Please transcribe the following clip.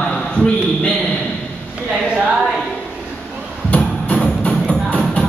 Three Man. ชื่ออะไรก็ได้。